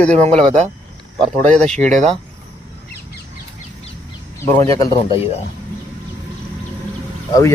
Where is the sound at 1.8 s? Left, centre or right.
Right.